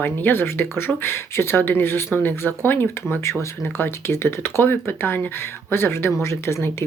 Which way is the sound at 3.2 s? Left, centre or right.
Left.